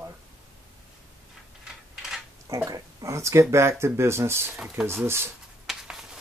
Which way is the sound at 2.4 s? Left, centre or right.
Right.